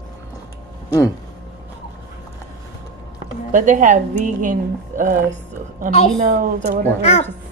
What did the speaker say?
But they have vegan aminos or whatever.